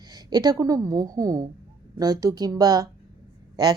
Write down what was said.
এটা কোনো মোহ নয়তো কিংবা এক।